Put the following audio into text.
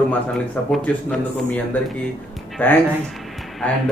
మా ఛానల్కి సపోర్ట్ చేస్తున్నందుకు మీ అందరికీ thanks. And.